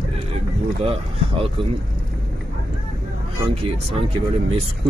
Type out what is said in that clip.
Burada halkın sanki böyle meskul.